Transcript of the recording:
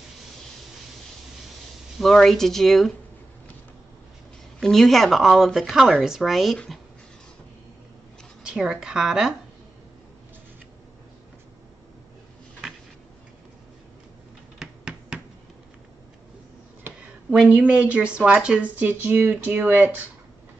Lori, did you? And you have all of the colors, right? Terracotta. When you made your swatches, did you do it?